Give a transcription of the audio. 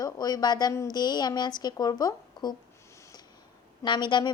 ওই বাদাম দিয়েই আমি আজকে করব। খুব নামি দামি।